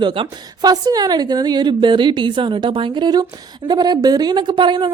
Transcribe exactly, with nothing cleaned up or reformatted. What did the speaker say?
നോക്കാം. ഫസ്റ്റ് ഞാൻ എടുക്കുന്നത് ഈ ഒരു ബെറി ടീസാണ് കേട്ടോ. ഭയങ്കര ഒരു, എന്താ പറയുക, ബെറി എന്നൊക്കെ പറയുന്നത്.